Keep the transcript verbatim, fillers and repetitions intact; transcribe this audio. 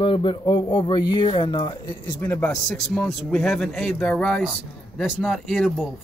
Little bit o- over a year, and uh, it- it's been about six months. We haven't ate the rice. That's not eatable.